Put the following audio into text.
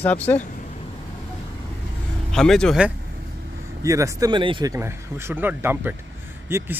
हिसाब से हमें जो है ये रास्ते में नहीं फेंकना है, we should not dump it. ये किसी